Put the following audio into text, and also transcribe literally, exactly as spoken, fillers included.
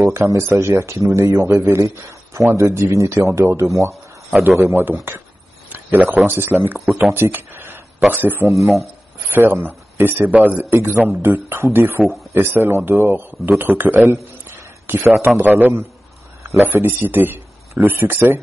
Aucun messager à qui nous n'ayons révélé, point de divinité en dehors de moi, adorez-moi donc. Et la croyance islamique authentique, par ses fondements fermes et ses bases exemptes de tout défaut, et celle en dehors d'autre que elle, qui fait atteindre à l'homme la félicité, le succès.